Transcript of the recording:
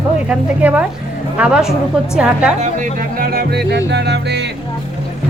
এখান থেকে আবার শুরু করছি হাঁটা।